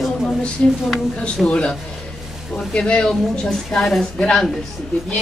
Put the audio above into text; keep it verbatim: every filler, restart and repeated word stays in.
No me siento nunca sola, porque veo muchas caras grandes de.